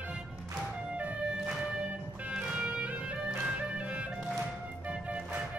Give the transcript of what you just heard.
(no speech)